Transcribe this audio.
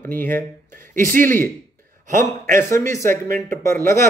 है। इसीलिए हम एसएमई सेगमेंट पर लगातार।